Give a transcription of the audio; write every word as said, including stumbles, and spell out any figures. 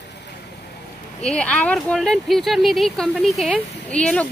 ये our golden future Nidhi company के ये लोग।